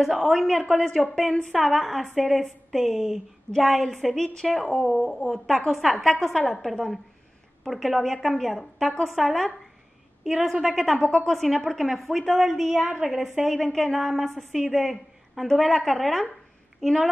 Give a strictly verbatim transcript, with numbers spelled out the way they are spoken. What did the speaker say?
Hoy miércoles yo pensaba hacer este ya el ceviche o, o taco sal, taco salad, perdón, porque lo había cambiado, taco salad. Y resulta que tampoco cociné porque me fui todo el día, regresé y ven que nada más así de anduve la carrera y no lo